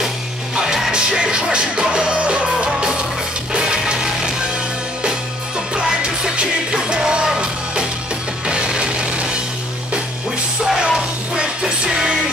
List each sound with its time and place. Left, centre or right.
0.6 s music: centre
5.8 s music: centre
10.6 s music: centre